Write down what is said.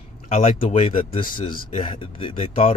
I like the way that this is, they thought